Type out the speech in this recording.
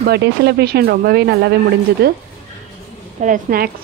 Birthday celebration ரொம்பவே நல்லாவே முடிஞ்சுது. பல ஸ்நாக்ஸ்.